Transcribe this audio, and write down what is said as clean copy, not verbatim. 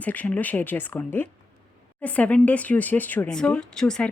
సెక్షన్లో షేర్ చేసుకోండి. 7 days use చేసి చూడండి. సో చూసారు.